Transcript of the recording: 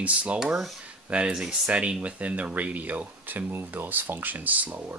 Slower, that is a setting within the radio to move those functions slower.